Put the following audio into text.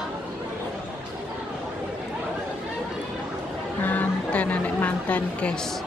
Manten, enek manten, guys.